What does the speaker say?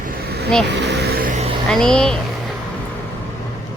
นี่ อันนี้